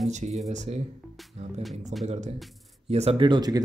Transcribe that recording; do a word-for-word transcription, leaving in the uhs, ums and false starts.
चाहिए वैसे। यहाँ पे हम इन्फो पे करते हैं, ये अपडेट हो चुकी है।